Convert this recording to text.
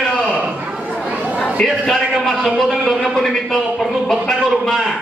Yes कार्यक्रममा सम्बोधन गर्नको निमित्त प्रमुख वक्ताको रूपमा।